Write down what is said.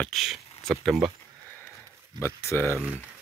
March, September, but.